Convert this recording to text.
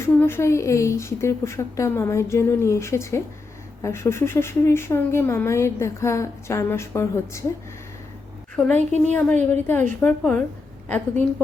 শ্বশুরমশাই এই শীতের পোশাকটা মামাইয়ের জন্য নিয়ে এসেছে। আর শ্বশুর শাশুড়ির সঙ্গে মামাইয়ের দেখা 4 মাস পর হচ্ছে। সোনাইকে নিয়ে আমার এ বাড়িতে আসবার পর এতদিন।